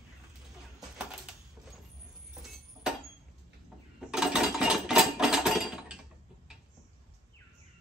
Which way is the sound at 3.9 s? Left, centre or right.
Centre.